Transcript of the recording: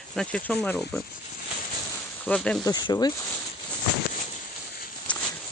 Значить, що ми робимо? Кладемо дощовик.